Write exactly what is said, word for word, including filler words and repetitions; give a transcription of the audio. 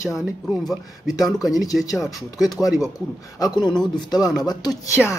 Cyane, urumva bitandukanye n'igihe cyacu, twe twari bakuru, ariko noneho dufite abana bato cyane.